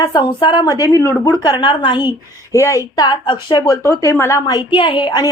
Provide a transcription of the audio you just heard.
संसारामध्ये मी लुडबुड करणार नाही. हे ऐकतात अक्षय बोलतो, ते मला माहिती आहे आणि.